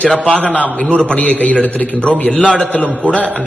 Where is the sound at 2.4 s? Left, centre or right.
Left.